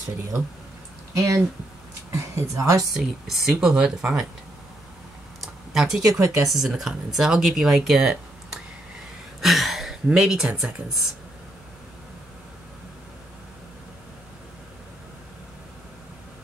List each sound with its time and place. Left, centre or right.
1.1 s speech: right
2.9 s speech: centre
5.4 s a sound: centre
6.4 s speech: centre